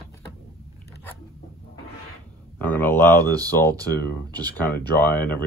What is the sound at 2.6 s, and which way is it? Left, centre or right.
Speech, centre.